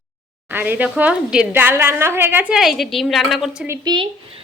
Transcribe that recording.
আর এই দেখো ডাল রান্না হয়ে গেছে, এই যে ডিম রান্না করছে লিপি।